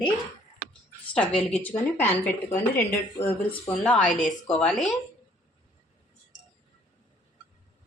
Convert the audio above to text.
Stove వెలిగించుకొని pan పెట్టుకొని 2 table స్పూన్ల ఆయిల్ వేసుకోవాలి.